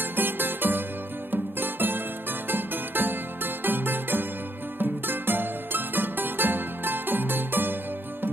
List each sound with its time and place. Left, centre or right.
0.1 s music: right